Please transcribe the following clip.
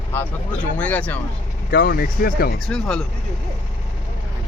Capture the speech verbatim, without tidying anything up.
হাত ফাত পুরো জমে গেছে আমার। কেমন এক্সপিরিয়েন্স, কেমন? এক্সপিরিয়েন্স ভালো।